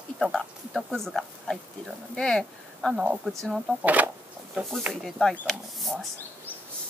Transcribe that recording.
糸くずが入っているので、お口のところ糸くず入れたいと思います。